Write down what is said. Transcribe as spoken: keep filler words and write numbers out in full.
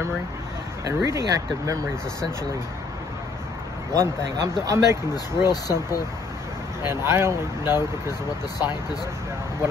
Memory. And reading active memory is essentially one thing. I'm, I'm making this real simple, and I only know because of what the scientists, what